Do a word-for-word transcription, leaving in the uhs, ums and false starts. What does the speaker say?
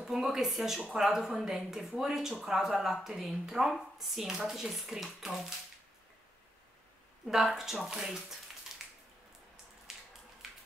Suppongo che sia cioccolato fondente fuori e cioccolato al latte dentro. Sì, infatti c'è scritto dark chocolate.